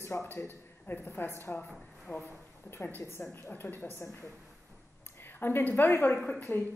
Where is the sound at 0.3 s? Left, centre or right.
Left.